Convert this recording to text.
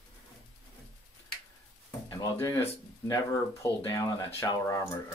And while doing this, never pull down on that shower arm or